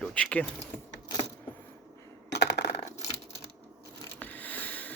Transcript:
Ключики.